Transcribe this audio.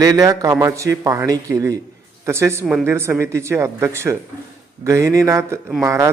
झालेल्या कामाची पाहणी केली. तसेच मंदिर समितीचे अध्यक्ष गहिनीनाथ महाराज.